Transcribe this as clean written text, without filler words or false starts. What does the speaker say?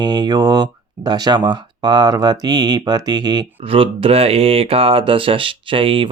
दशमः पार्वतीपतिः। रुद्र एकादशश्चैव।